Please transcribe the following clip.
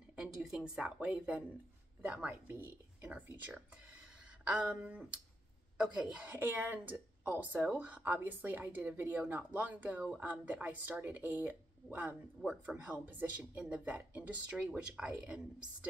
and do things that way, then that might be in our future. Okay, and also, obviously, I did a video not long ago that I started a work from home position in the vet industry, which I am still